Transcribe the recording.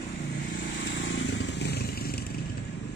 (no speech)